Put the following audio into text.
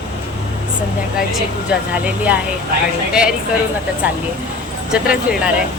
संध्याकाळची पूजा झालेली आहे आणि तयारी करून आता चालली आहे, जत्रेत फिरणार आहे.